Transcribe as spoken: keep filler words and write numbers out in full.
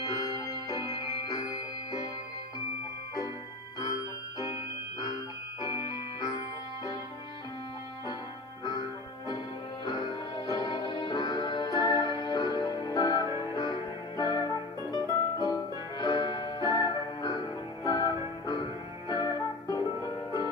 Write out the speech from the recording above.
(no speech)